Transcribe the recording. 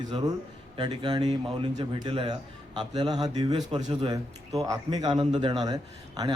जरूर या ठिकाणी माऊलींच्या भेटीला या. आपल्याला हा दिव्य स्पर्श जो आहे तो आत्मिक आनंद देणार आहे आणि.